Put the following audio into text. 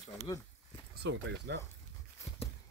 Sounds good. Someone take us now.